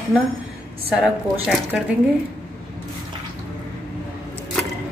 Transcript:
अपना सारा गोश्त ऐड कर देंगे।